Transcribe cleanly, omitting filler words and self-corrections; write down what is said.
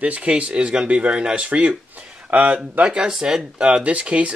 This case is going to be very nice for you. Like I said, this case